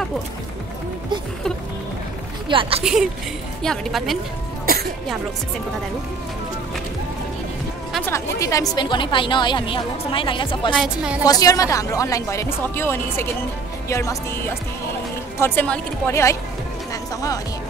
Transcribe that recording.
यो हाम्रो डिपार्टमेन्ट, यो हाम्रो सिक्स सेमको दादाहरू। म्यामसँग हामी त्यति टाइम स्पेन्ड गर्नै पाइनँ है हामी। अब समय लागिरहेको छ। फर्स्ट इयरमा त हाम्रो अनलाइन भएर नै सक्यो, अनि सेकेन्ड इयरमा अस्ति थर्ड सेममा अलिकति पढ्यो है म्यामसँग। अनि।